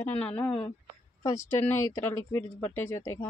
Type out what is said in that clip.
ನಾನು ಫಸ್ಟನ್ನೇ ಈ ಥರ ಲಿಕ್ವಿಡ್ ಬಟ್ಟೆ ಜೊತೆಗೆ.